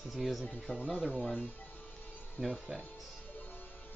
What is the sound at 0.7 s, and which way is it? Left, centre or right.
Speech, left.